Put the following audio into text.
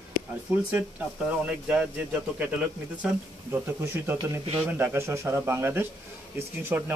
আর full set আপনারা অনেক যা যে যত ক্যাটালগ নিতে চান, যত খুশি তত নিতে পারবেন, ঢাকা সহ সারা বাংলাদেশ। স্ক্রিনশট।